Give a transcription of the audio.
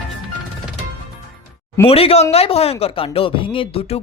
মুড়িগঙ্গায় ভয়ঙ্কর কাণ্ড, ভেঙে দুটো।